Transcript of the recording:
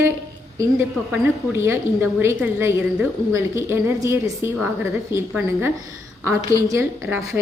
இந்த இப்போ பண்ணக்கூடிய இந்த முறைகளில் இருந்து உங்களுக்கு எனர்ஜியை ரிசீவ் ஆகிறத ஃபீல் பண்ணுங்கள். ஆர்கேஞ்சல்